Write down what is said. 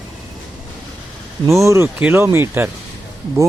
100 kilometre.